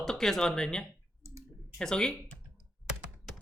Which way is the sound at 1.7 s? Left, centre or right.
Centre.